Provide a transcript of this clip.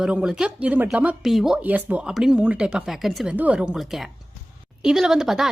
வரும் உங்களுக்கு. இது மட்டும் இல்லாமல் பிஓ, எஸ்ஓ அப்படின்னு மூணு type of vacancy வந்து வரும் உங்களுக்கு. இதில் வந்து பார்த்தா.